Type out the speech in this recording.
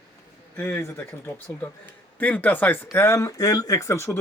এই যে দেখেন ড্রপ শোল্ডার, তিনটা size M L XL শুধু।